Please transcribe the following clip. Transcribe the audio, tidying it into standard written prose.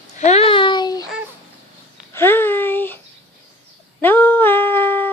Hi. Hi. Noah.